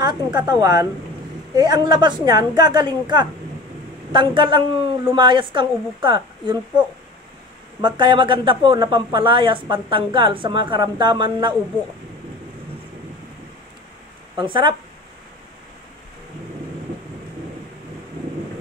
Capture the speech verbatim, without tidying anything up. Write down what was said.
Ating katawan, eh ang labas niyan, gagaling ka. Tanggal ang lumayas kang ubo ka. Yun po. Magkaya maganda po na pampalayas, pantanggal sa mga karamdaman na ubo. Ang sarap.